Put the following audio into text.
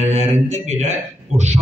Belə o.